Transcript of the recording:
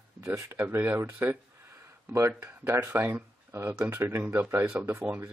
Just average, I would say, but that's fine considering the price of the phone, which